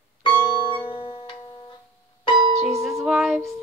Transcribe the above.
Jesus Vibes.